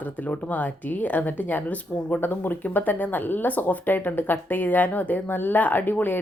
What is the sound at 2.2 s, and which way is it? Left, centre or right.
A woman's voice, left.